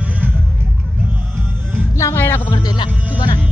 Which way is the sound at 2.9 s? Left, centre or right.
Right.